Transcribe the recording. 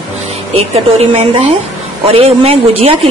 एक कटोरी मैदा है और ये मैं गुजिया के